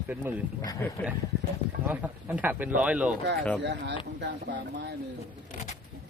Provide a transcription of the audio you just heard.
เป็นหมื่น มันหนักเป็น100 โล ค่าเสียหายของทางป่าไม้นี่